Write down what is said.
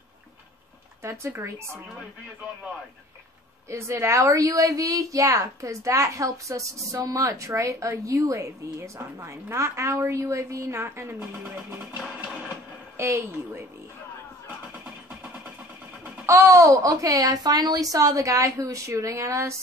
That's a great song. UAV is online. Is it our UAV? Yeah, because that helps us so much, right? A UAV is online. Not our UAV, not enemy UAV. A UAV. Oh, okay, I finally saw the guy who was shooting at us.